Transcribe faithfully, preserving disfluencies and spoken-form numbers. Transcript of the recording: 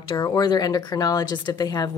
Or their endocrinologist if they have.